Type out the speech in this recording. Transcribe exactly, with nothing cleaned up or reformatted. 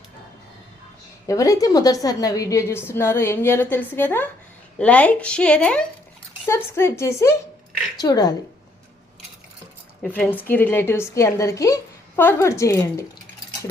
ఎవరైతే మొదటిసారి నా వీడియో చూస్తున్నారో ఏం చేయాలో తెలుసు కదా, like, share and subscribe చేసి చూడాలి. మీ ఫ్రెండ్స్కి, రిలేటివ్స్కి అందరికీ ఫార్వర్డ్ చేయండి.